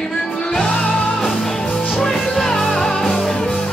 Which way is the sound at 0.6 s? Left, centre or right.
Centre.